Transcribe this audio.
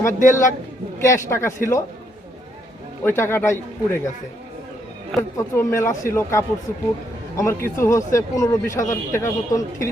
আমার 1.5 লাখ ক্যাশ টাকা ছিল, ওই টাকাটাই পুড়ে গেছে। পত্র মেলা ছিল, কাপড় চোপড়, আমার কিছু হচ্ছে 15-20 হাজার টাকার মতন থ্রি।